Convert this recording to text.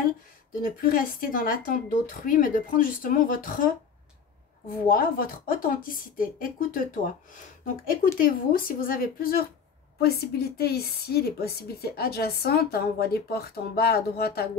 De ne plus rester dans l'attente d'autrui, mais de prendre justement votre voix, votre authenticité. Écoute-toi. Donc, écoutez-vous. Si vous avez plusieurs possibilités ici, les possibilités adjacentes, hein, on voit des portes en bas, à droite, à gauche.